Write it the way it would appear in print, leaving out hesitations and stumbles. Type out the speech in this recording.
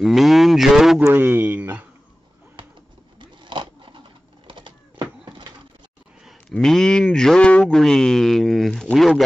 Mean Joe Greene. Mean Joe Greene. Wheel guy.